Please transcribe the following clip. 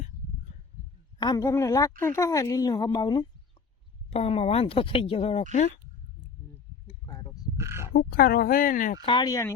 આમ તમને લાગતું તો હે લીલું હબાવનું, પણ આમાં વાંધો થઈ ગયો થોડોક ને. ઉકારો છે ને કાળિયાની.